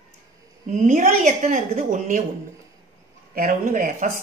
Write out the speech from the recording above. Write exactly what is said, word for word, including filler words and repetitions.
நிரல் எத்தனை இருக்குது? ஒன்றே ஒன்று, வேற ஒன்றும் கிடையாது. ஃபர்ஸ்ட்.